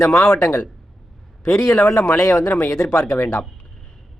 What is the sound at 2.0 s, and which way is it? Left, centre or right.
Speech, left.